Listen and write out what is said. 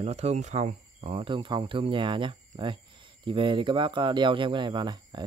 Nó thơm phòng, nó thơm phòng thơm nhà nhá. Đây thì về thì các bác đeo cho em cái này vào này. Đấy.